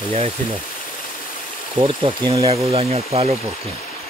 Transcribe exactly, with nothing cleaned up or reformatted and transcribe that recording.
Voy a ver si lo corto. Aquí no le hago daño al palo porque